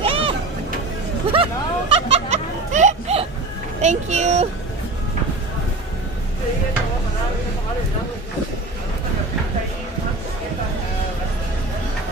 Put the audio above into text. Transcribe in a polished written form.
Thank you.